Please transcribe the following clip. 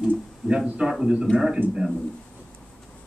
We have to start with this American family.